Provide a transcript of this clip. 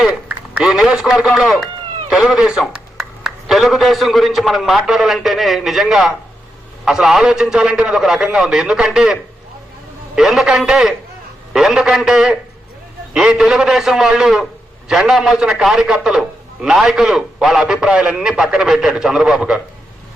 ఈ నియోజకవర్గంలో తెలుగుదేశం గురించి మనం మాట్లాడాలంటేనే నిజంగా అసలు ఆలోచించాలంటేనే ఒక రకంగా ఉంది. ఎందుకంటే ఈ తెలుగుదేశం వాళ్ళు జెండా మోసిన కార్యకర్తలు, నాయకులు వాళ్ళ అభిప్రాయాలన్నీ పక్కన పెట్టాడు చంద్రబాబు గారు.